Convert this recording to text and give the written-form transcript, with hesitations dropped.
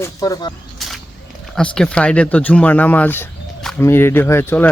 আজকে ফ্রাইডে তো জুমার নামাজ, আমি রেডি হয়ে চলে।